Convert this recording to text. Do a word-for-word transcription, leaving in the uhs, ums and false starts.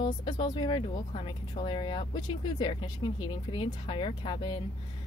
As well as we have our dual climate control area, which includes air conditioning and heating for the entire cabin.